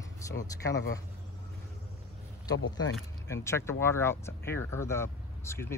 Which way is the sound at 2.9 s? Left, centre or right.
Centre.